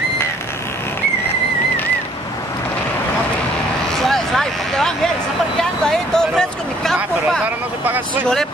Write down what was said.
Suave, suave, ¿dónde van? Mira, está parqueando ahí, todo fresco en mi campo, pa. Pero esa hora no se paga después. Yo le